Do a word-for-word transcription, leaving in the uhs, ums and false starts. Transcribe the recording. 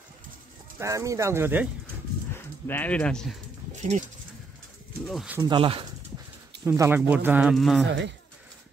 दामी डान्स गर्थ्यो है। दामी डान्स। फिनिस। ल सुन्तला, सुन्तलाको बोट त आम्मा। है।